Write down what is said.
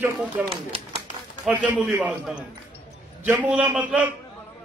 जम्मू करांगे और जम्मू दी आवाज बनांगे। जम्मू दा मतलब।